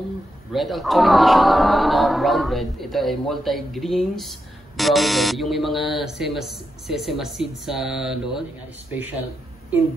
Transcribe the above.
Bread. Actually, hindi siya normally na brown bread. Ito ay multi-grains brown bread. Yung may mga sesame seeds sa loob. Special.